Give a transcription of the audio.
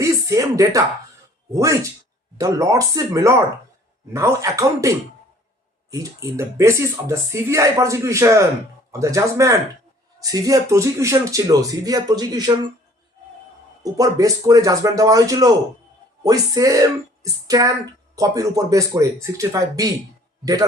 Same data which the Lordship Milord now accounting is in the basis of the CBI prosecution of the judgment. CBI prosecution ছিল, CBI prosecution উপর base করে judgement দেওয়া হয়েছিল, ওই same scan কপির উপর base করে 65B data.